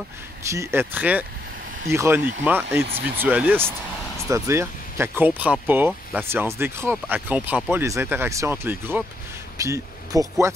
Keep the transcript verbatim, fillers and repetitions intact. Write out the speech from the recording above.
qui est très ironiquement individualiste, c'est-à-dire qu'elle comprend pas la science des groupes, elle comprend pas les interactions entre les groupes, puis pourquoi.